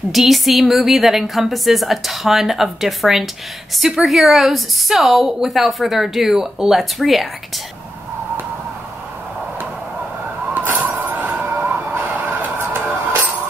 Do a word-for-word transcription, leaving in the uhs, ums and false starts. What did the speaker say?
D C movie that encompasses a ton of different superheroes. So without further ado, let's react.